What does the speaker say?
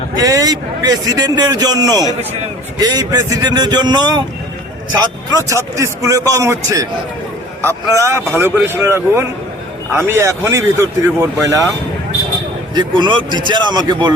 এই প্রেসিডেন্টের জন্য ছাত্র ছাত্রী স্কুলে কম হচ্ছে। আপনারা ভালো করে শুনে রাখুন, আমি এখনই ভেতর থেকে খবর পাইলাম যে কোনো টিচার আমাকে বলল।